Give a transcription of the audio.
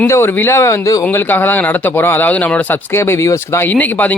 இந்த ஒரு விழாவை வந்து உங்களுக்காக தான் நடத்த போகிறோம். அதாவது நம்மளோட சப்ஸ்கிரைபர் வியூவர்ஸ்க்கு தான். இன்னைக்கு பார்த்தீங்க.